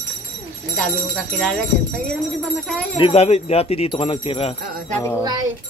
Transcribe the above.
Ang dami kong kakilala dyan. Pwede naman din pamasahe. Di ba dati dito ka nagtira? Oo, sabi ko nga eh.